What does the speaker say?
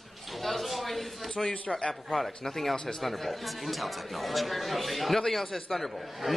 It's only used throughout Apple products. Nothing else has Thunderbolt. It's Intel technology. Nothing else has Thunderbolt.